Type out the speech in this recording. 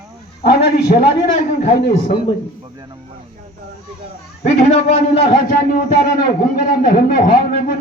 अगाडि शेलानी नायकन खाइने सम्बन्धी। पिठीन पानी लाखा चानी उतारन घुमगरान धर्म खाउन।